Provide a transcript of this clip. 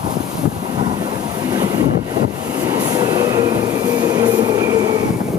(no speech)